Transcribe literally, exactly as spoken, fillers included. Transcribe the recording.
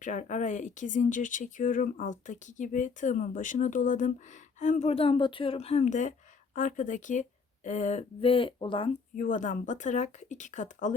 Tekrar araya iki zincir çekiyorum. Alttaki gibi tığımın başına doladım. Hem buradan batıyorum hem de arkadaki e, V olan yuvadan batarak iki kat alıyorum.